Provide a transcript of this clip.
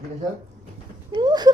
Sir.